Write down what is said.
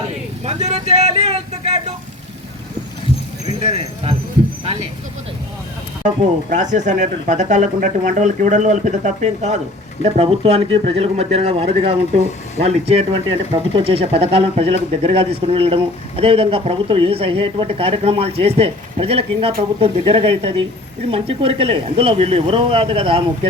మంజూరు చేయాలి health card. Process అనేటువంటి పథకాలకు ఉన్నటువంటి వాళ్ళకి ఇవ్వడంలో వాళ్ళు పెద్ద తప్పేం కాదు. అంటే ప్రభుత్వానికి ప్రజలకు మధ్యగా వారధిగా ఉంటూ వాళ్ళు ఇచ్చేటువంటి, అంటే ప్రభుత్వం చేసే పథకాలను ప్రజలకు దగ్గరగా తీసుకుని వెళ్ళడము, అదేవిధంగా ప్రభుత్వం అయ్యేటువంటి కార్యక్రమాలు చేస్తే ప్రజలకు ఇంకా ప్రభుత్వం దగ్గరగా అవుతుంది. ఇది మంచి కోరికలే. అందులో వీళ్ళు ఎవరో కాదు కదా, ముఖ్యంగా.